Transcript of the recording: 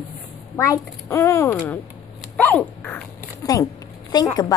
White on. Think. Think. Think about.